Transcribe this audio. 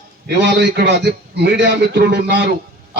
ఇవాళ ఇక్కడ మీడియా మిత్రులు ఉన్నారు.